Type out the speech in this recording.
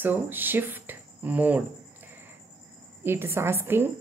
So shift mode. It is asking.